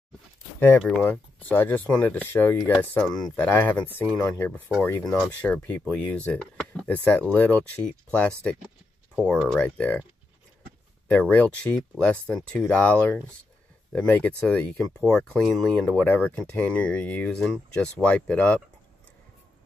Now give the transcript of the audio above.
Hey everyone, so I just wanted to show you guys something that I haven't seen on here before, even though I'm sure people use it. It's that little cheap plastic pourer right there. They're real cheap, less than $2. They make it so that you can pour cleanly into whatever container you're using. Just wipe it up.